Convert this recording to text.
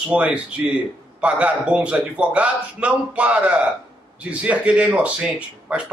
De pagar bons advogados, não para dizer que ele é inocente, mas